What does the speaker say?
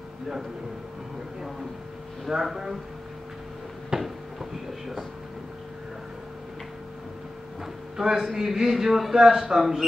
Дякую. Дякую. Щас, щас. Тобто і відео теж там же.